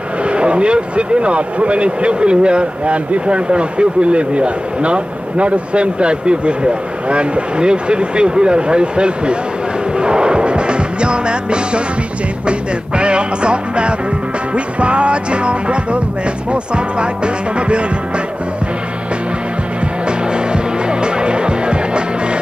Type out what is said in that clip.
In New York City, too many people here and different kind of people live here, not the same type people here. And New York City people are very selfish. Yelling at me 'cause speech ain't free, then bam, assault and battery. We barging on brother lands, more songs like this from a billion men.